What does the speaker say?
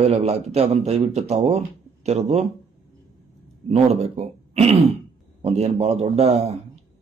Available ಆಗ್ತೈತೆ. ಅದನ್ನು ದಯವಿಟ್ಟು ತಾವು ತೆರೆದು ನೋಡಬೇಕು. ಒಂದೇನು ಭಾಳ ದೊಡ್ಡ.